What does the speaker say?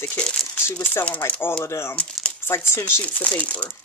The kit. She was selling like all of them. It's like 10 sheets of paper.